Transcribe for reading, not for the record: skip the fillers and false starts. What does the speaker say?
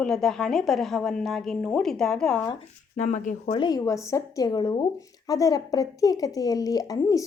ಕುಲದ ಹಣೆಬರಹವನ್ನಾಗಿ ನೋಡಿದಾಗ ನಮಗೆ ಹೊಳೆಯುವ ಸತ್ಯಗಳು ಅದರ ಪ್ರತ್ಯೇಕತೆಯಲ್ಲಿ.